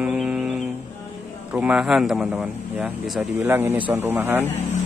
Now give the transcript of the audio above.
Rumahan teman-teman ya, bisa dibilang ini sound rumahan.